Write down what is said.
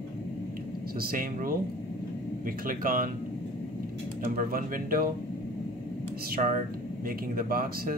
So same rule, we click on number 1 window, start making the boxes.